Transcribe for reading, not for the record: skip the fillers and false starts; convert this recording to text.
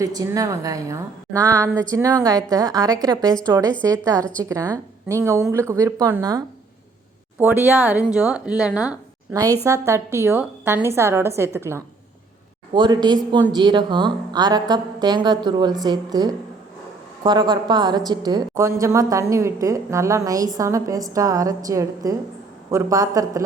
சின்ன வெங்காயம். நான் அந்த சின்ன வெங்காயத்தை அரைக்கிற பேஸ்ட்டோடு சேர்த்து அரைச்சிக்கிறேன். நீங்கள் உங்களுக்கு விருப்பம்னா பொடியாக அரிஞ்சோ இல்லைன்னா நைஸாக தட்டியோ தண்ணி சாரோடு சேர்த்துக்கலாம். 1 டீஸ்பூன் ஜீரகம், அரை கப் தேங்காய் துருவல் சேர்த்து கொர கொரப்பாக அரைச்சிட்டு கொஞ்சமாக தண்ணி விட்டு நல்லா நைஸான பேஸ்ட்டாக அரைச்சி எடுத்து ஒரு பாத்திரத்தில்.